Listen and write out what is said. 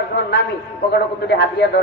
যখন নামি পকেটে কতটি হাতিয়া।